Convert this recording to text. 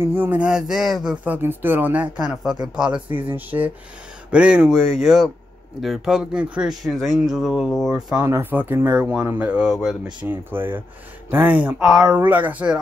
Human has ever fucking stood on that kind of fucking policies and shit. But anyway, yep. The Republican Christians, angels of the Lord, found our fucking marijuana weather machine player. Damn. Like I said,